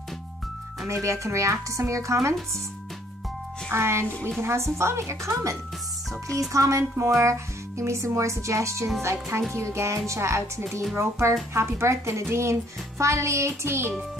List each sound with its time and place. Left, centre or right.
0.8 s speech: right
3.7 s speech: right
9.0 s speech: right
10.0 s speech: right
11.0 s speech: right
13.0 s speech: right